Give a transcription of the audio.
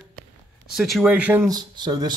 situations. So this